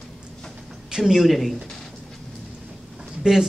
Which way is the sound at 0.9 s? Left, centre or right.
Centre.